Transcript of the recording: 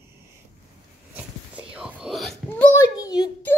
What do you